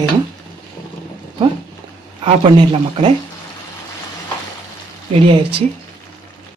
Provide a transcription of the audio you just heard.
இப்போ ஆஃப் பண்ணிடலாம் மக்களே. ரெடி ஆயிடுச்சு.